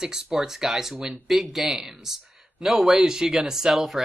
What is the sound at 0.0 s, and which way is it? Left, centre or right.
Speech, centre.